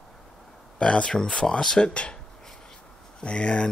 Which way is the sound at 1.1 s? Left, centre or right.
Centre.